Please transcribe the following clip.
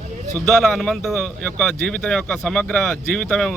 సుద్దాల హనుమంతు యొక్క జీవితం యొక్క సమగ్ర జీవితం.